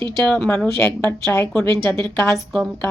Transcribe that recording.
প্রতিটা মানুষ একবার ট্রাই করবেন যাদের কাজ কম।